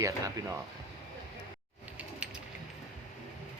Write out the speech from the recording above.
ยดครับพี่น้อง